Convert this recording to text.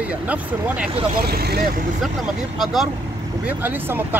نفس الوضع كده برضه الكلاب، وبالذات لما بيبقى جرو وبيبقى لسه ما.